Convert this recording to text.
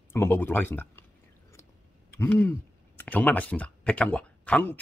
한번 먹어보도록 하겠습니다. 정말 맛있습니다. 백향과.